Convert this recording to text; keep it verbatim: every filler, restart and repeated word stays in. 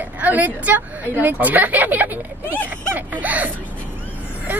あ、めっちゃめっちゃ。